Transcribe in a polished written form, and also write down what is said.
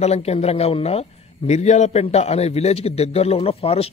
మండలం కేంద్రంగా ఉన్న మిర్యాలపెంట అనే విలేజ్కి దగ్గరలో ఉన్న ఫారెస్ట్.